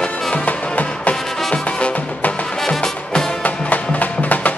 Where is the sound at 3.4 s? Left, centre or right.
Left.